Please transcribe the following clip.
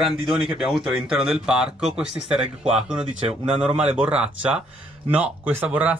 Grandi doni che abbiamo avuto all'interno del parco, questo easter egg qua, che uno dice una normale borraccia, no, questa borraccia.